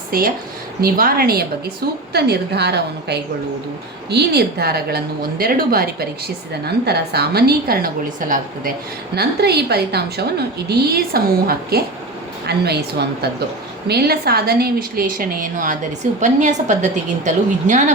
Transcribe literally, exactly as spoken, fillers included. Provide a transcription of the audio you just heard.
ಸಮಸ್ಯೆಯ ನಿವಾರಣೆಯ ಬಗ್ಗೆ ಸೂಕ್ತ ನಿರ್ಧಾರವನ್ನು ಕೈಗೊಳ್ಳುವುದು. ಈ ನಿರ್ಧಾರಗಳನ್ನು ಒಂದೆರಡು ಬಾರಿ ಪರೀಕ್ಷಿಸಿದ ನಂತರ ಸಾಮಾನ್ಯೀಕರಣಗೊಳಿಸಲಾಗ್ತದೆ. ನಂತರ ಈ ಫಲಿತಾಂಶವನ್ನು ಇಡೀ ಸಮೂಹಕ್ಕೆ ಅನ್ವಯಿಸುವಂಥದ್ದು. ಮೇಲಿನ ಸಾಧನೆ ವಿಶ್ಲೇಷಣೆಯನ್ನು ಆಧರಿಸಿ ಉಪನ್ಯಾಸ ಪದ್ಧತಿಗಿಂತಲೂ ವಿಜ್ಞಾನ.